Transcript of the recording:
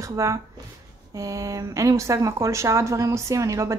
שכבה. אין לי מושג מה כל שאר הדברים עושים, אני לא.